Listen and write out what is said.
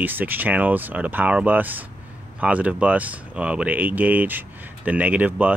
These 6 channels are the power bus, positive bus with an 8 gauge, the negative bus.